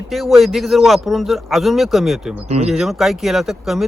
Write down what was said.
ते वैदिक जर वापरून जर अजून मी कमी येतोय म्हणतो, म्हणजे ह्याच्यामध्ये काय केलं तर कमी.